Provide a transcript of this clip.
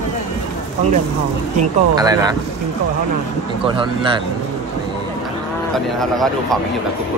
ต้องเดือนทองพิงโก้ อะไรนะ พิงโก้เท่านั้น พิงโกเท่านั้นนี่ตอนนี้นะครับเราก็ดูของกันอยู่แบบก